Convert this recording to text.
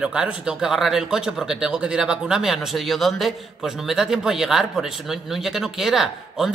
Pero claro, si tengo que agarrar el coche porque tengo que dir a vacuname a no sé yo dónde, pues nun me da tiempo a llegar, por eso nun ye que no quiera. ¿Ónde?